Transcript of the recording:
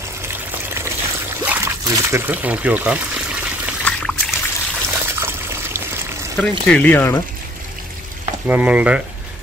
എടുത്തിട്ട് നോക്കി നോക്കാം. ഇത്രയും ചെളിയാണ് നമ്മളുടെ.